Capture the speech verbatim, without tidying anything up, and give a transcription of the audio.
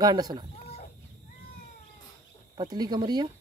गाना सुना दे। पतली कमरिया।